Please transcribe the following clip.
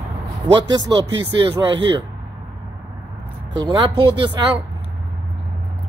What this little piece is right here. Because when I pulled this out,